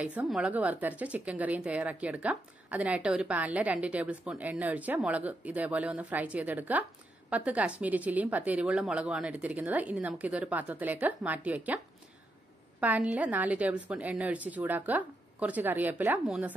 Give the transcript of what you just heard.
റൈസും മുളക് വറുത്തരച്ച ചിക്കൻ കറിയും തയ്യാറാക്കിയെടുക്കാം. അതിനായിട്ട് ഒരു പാനിൽ 2 ടേബിൾ സ്പൂൺ എണ്ണ ഒഴിച്ച് മുളക് ഇതേപോലെ ഒന്ന് ഫ്രൈ ചെയ്തെടുക്കുക. 10 കാശ്മീരി ചില്ലിയും 10 എരിവുള്ള മുളകുമാണ് എടുത്തിരിക്കുന്നത്. ഇനി നമുക്കിതൊരു പാത്രത്തിലേക്ക് മാറ്റി വയ്ക്കാം. പാനിൽ 4 ടേബിൾ സ്പൂൺ എണ്ണ ഒഴിച്ച് ചൂടാക്കുക. കുറച്ച് കറിവേപ്പില, 3